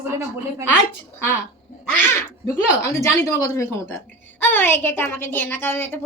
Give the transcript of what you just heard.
আচ্ছা ঢুকলো। আমি তো জানি তোমার কতখানি ক্ষমতা। ও বাবা, এই কেকটা আমাকে দিয়ে না, কারণ এটা।